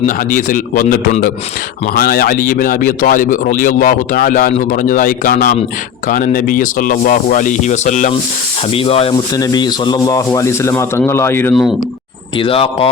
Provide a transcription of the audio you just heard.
ഹദീസിൽ വന്നിട്ടുണ്ട്. മഹാനായ അലി ഇബ്നു അബി താലിബ് റളിയല്ലാഹു തആല അൻഹു പറഞ്ഞതായി കാണാം, കാന നബി സല്ലല്ലാഹു അലൈഹി വസല്ലം, ഹബീബായ മുത്തുനബി സല്ലല്ലാഹു അലൈഹി വസല്ലമ തങ്ങളായിരുന്നു, ഇദാ.